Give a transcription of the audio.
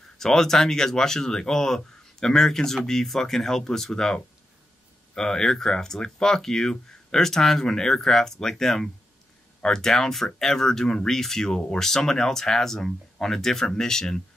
So all the time you guys watch this, like, oh, Americans would be fucking helpless without aircraft. Like, fuck you. There's times when aircraft like them are down forever doing refuel, or someone else has them on a different mission.